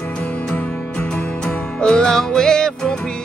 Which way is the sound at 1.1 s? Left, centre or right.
Centre.